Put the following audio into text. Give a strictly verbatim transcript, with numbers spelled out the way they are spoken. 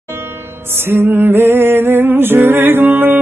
Сен менің жүрегімнің.